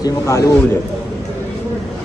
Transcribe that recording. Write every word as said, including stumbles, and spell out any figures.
ചെയ്യുമ്പോൾ കാല് പോവില്ലേ?